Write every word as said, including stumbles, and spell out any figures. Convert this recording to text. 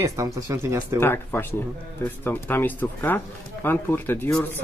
Jest tam ta świątynia z tyłu. Tak, właśnie. To jest to, ta miejscówka. Van Purte Diur.